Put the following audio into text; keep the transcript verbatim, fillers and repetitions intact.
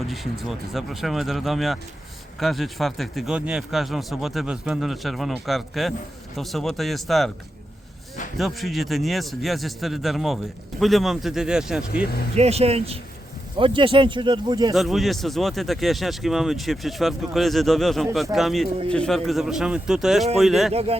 dziesięć złotych. Zapraszamy do Radomia w każdy czwartek tygodnia i w każdą sobotę bez względu na czerwoną kartkę. To w sobotę jest targ. Kto przyjdzie, ten jest, wjazd jest wtedy darmowy. Po ile mam te, te jaśniaczki? dziesięć, od dziesięciu do dwudziestu. Do dwudziestu złotych. Takie jaśniaczki mamy dzisiaj przy czwartku. Koledzy dowiozą klatkami. Przy czwartku zapraszamy. Tu też po ile?